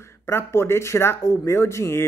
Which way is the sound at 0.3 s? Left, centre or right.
Left.